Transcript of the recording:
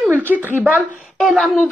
Multitribal est la nouvelle.